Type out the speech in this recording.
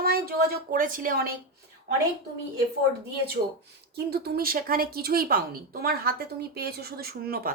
যোগাযোগ করেছিলে, অনেক অনেক তুমি এফোর্ট দিয়েছো, কিন্তু তুমি সেখানে কিছুই পাওনি। তোমার হাতে তুমি পেয়েছো শুধু শূন্য।